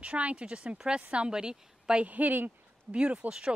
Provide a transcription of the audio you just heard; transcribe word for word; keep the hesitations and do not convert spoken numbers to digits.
Trying to just impress somebody by hitting beautiful strokes.